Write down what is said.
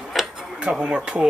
A couple more pulls.